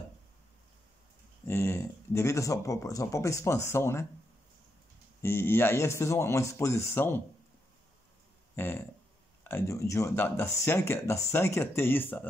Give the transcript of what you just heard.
Devido à sua própria expansão, né? E aí ele fez uma exposição da Sankhya teísta.